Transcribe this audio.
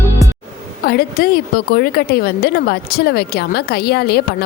அடுத்து இப்போ கொழுக்கட்டை வந்து நம்ம அச்சில் வைக்காமல் கையாலேயே பண்ண.